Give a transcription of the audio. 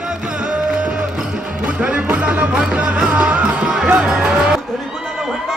उधळी गुलाल भंडारा, उधळी गुलाल भंडारा.